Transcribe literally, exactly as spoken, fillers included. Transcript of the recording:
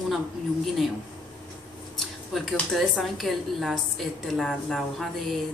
Una, un guineo. Porque ustedes saben que las, este, la, la hoja de,